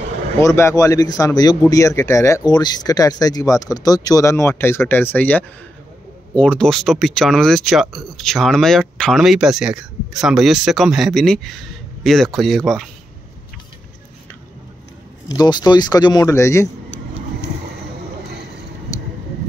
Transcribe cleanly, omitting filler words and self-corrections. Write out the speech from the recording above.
और बैक वाले भी किसान भैया गुडियर के टायर है। और इसके टायर साइज की बात करते हो 14 9 28 का टायर साइज है। और दोस्तों 95 से 96 या 98 ही पैसे है किसान भैया, इससे कम है भी नहीं। ये देखो जी एक बार दोस्तों, इसका जो मॉडल है जी।